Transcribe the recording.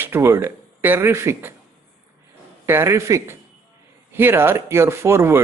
Next word, terrific. Terrific. Here are your four words.